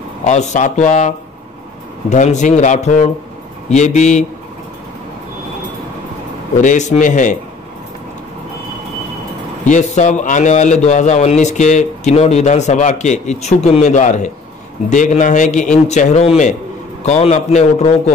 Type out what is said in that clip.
और सातवां धर्म सिंह राठौड़, ये भी रेस में हैं। ये सब आने वाले 2019 के किनवट विधानसभा के इच्छुक उम्मीदवार हैं। देखना है कि इन चेहरों में कौन अपने वोटरों को।